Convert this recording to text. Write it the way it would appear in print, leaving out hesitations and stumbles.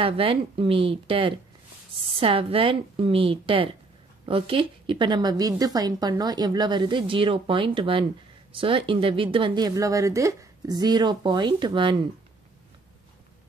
7 meter, 7 meter. Okay, இப்போ நம்ம with find பண்ணோம், எவ்வளோ வருது? 0.1. ஸோ இந்த வித்து வந்து எவ்வளோ வருது? 0.1.